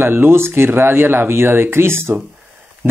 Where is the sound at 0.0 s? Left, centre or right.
Right.